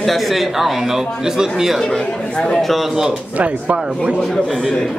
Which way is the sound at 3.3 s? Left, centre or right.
Right.